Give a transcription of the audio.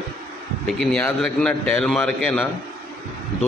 लेकिन याद रखना टेल मार्क है ना, दो।